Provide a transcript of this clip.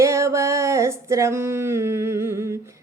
వస్త్రం.